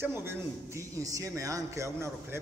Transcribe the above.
Siamo venuti insieme anche a un aeroclub.